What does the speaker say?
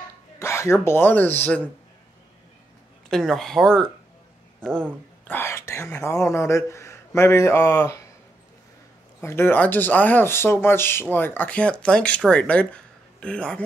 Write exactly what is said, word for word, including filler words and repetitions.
Your blood is in, in your heart. Or, oh, damn it, I don't know, dude. Maybe, uh, like, dude, I just, I have so much, like, I can't think straight, dude. Dude, I